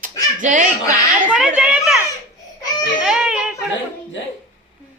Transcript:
ಜೈ. ಕೊಡೆ ಜಯಂತ. ಏ, ಏ, ಕೊಡು. ಜೈ.